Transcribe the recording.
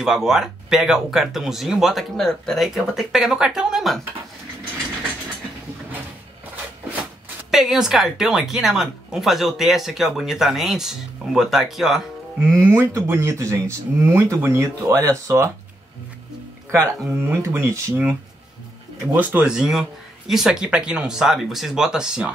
Agora, pega o cartãozinho, bota aqui, peraí que eu vou ter que pegar meu cartão, né, mano? Peguei uns cartão aqui, né, mano? Vamos fazer o teste aqui, ó, bonitamente. Vamos botar aqui, ó. Muito bonito, gente. Muito bonito, olha só. Cara, muito bonitinho. É gostosinho. Isso aqui, pra quem não sabe, vocês botam assim, ó.